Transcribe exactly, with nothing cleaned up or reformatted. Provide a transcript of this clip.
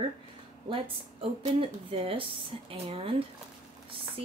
Let's open this and see.